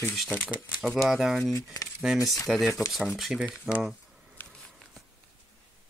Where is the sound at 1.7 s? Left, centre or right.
Left.